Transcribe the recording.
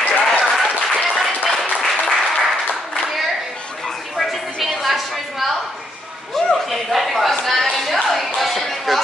And I want to thank you for here. You participated last year as well. I know. Good.